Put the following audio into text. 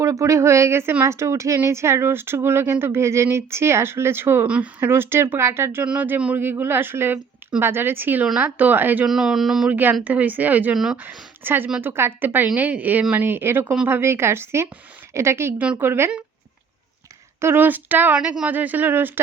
পুরোপুরি হয়ে গেছে, মাছটা উঠিয়ে নিয়েছি। আর রোস্টগুলো কিন্তু ভেজে নিচ্ছি। আসলে রোস্টের কাটার জন্য যে মুরগিগুলো আসলে বাজারে ছিল না, তো এই জন্য অন্য মুরগি আনতে হয়েছে, ওই জন্য সাইজ মতো কাটতে পারি নাই, মানে এরকমভাবেই কাটছি, এটাকে ইগনোর করবেন। তো রোস্টটা অনেক মজা হয়েছিল। রোস্টটা।